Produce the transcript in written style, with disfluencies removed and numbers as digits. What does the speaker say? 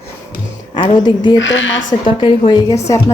আর ওদিক দিয়ে তো মাছের তরকারি হয়ে গেছে। আপনার।